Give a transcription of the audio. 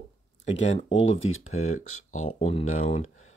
Again, all of these perks are unknown.